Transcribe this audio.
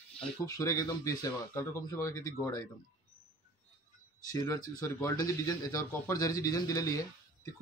आणि खूप सुरेख एकदम पीस आहे बघा. कलर कॉम्बिनेशन बघा किती गोड आहे एकदम. सिल्वरची, सॉरी, गोल्डनची डिझाईन, याच्यावर कॉपर जरीची डिझाईन दिलेली आहे ती. खूप.